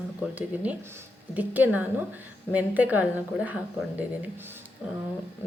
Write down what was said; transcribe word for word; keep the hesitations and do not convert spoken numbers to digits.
ಮಾಡ್ಕೊಳ್ತಿದ್ದೀನಿ. ಇದಕ್ಕೆ ನಾನು ಮೆಂತ್ಯಕಾಳನ್ನ ಕೂಡ ಹಾಕ್ಕೊಂಡಿದ್ದೀನಿ.